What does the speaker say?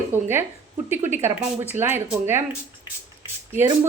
இருக்குங்க. குட்டி குட்டி கரப்பான்பூச்சிலாம் இருக்குங்க. எறும்பு.